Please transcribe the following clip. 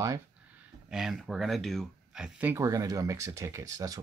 And we're going to do, I think we're going to do a mix of tickets. That's what